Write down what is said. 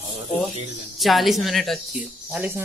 और 40 मिनट अच्छी है, 40 मिनट।